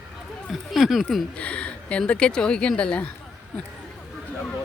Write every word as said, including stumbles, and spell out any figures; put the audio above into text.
എന്തൊക്കെ ചോദിക്കണ്ടല്ലോ.